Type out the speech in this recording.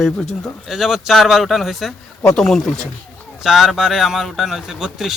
এই পর্যন্ত? এ যাবৎ চারবার উঠান হয়েছে। কত মন তুলছেন? চারবারে আমার উঠান হয়েছে 32।